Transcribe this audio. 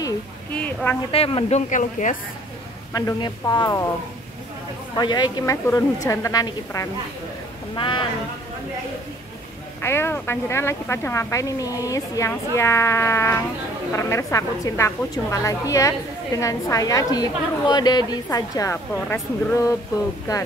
Iki langitnya mendung kayak lo, guys. Mendungnya pol. Koyoke iki meh turun hujan tenan iki, pren. Tenan. Ayo, panjenengan lagi pada ngapain ini siang-siang? Pemirsaku cintaku, jumpa lagi ya dengan saya di Purwodadi saja, Polres Grobogan.